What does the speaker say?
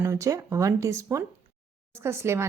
છે. 1 ટીસ્પૂન ખસખસ લેવાની.